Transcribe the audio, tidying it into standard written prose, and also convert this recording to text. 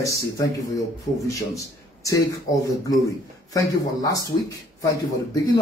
Mercy. Thank you for your provisions. Take all the glory. Thank you for last week. Thank you for the beginning.